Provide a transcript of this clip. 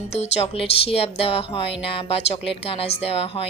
কিন্তু chocolate syrup দেওয়া হয় না বা চকলেট গানাশ দেওয়া হয়।